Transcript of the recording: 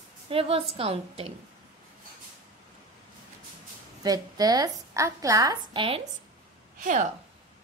Reverse counting. With this, our class ends here.